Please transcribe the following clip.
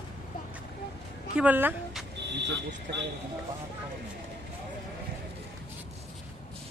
কি বললা? নিচে বসে থাকা এরকম পাহাড়।